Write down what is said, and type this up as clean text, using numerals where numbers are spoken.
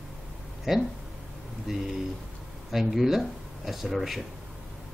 and the angular acceleration.